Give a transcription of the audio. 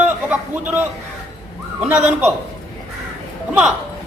ఒక కూతురు ఉన్నదనుకో, అమ్మా.